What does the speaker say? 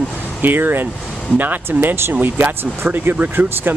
here, and not to mention we've got some pretty good recruits coming.